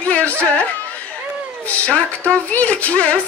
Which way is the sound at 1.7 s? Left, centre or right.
Left.